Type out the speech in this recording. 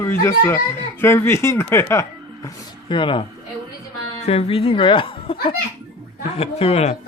삐졌어. 승 삐진 거야. 승환아. 애 울리지 마. 승 삐진 거야? 승환아.